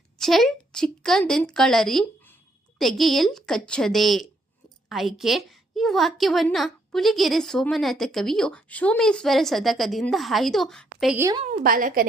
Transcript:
ಚೆಳ್ ಚಿಕ್ಕದೆಂತ್ಕಳರಿ ತೆಗೆಯಲ್ ಕಚ್ಚದೆ. ಆಯ್ಕೆ. ಈ ವಾಕ್ಯವನ್ನು ಪುಲಿಗೆರೆ ಸೋಮನಾಥ ಕವಿಯು ಸೋಮೇಶ್ವರ ಶತಕದಿಂದ ಆಯ್ದು ಪೆಗೆಯಂ ಬಾಲಕನ.